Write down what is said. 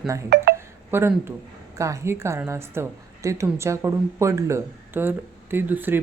नाही. परंतु काही कारणास्तव ते तुमच्याकडून पडलं तर ती दुसरी.